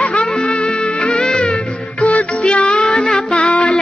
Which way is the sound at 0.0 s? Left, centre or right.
Left.